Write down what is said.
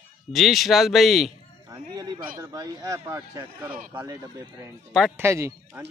जी शराज भाई। हाँ जी अली बहादुर भाई, ए पार्ट चेक करो, काले डब्बे प्रिंट। पट्ठ है जी। हाँ।